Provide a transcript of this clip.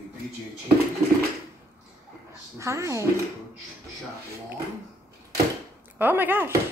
PGA champion. Hi. Shot long. Oh my gosh.